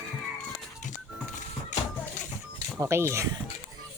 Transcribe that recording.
Okay.